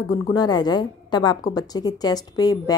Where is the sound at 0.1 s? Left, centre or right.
Centre.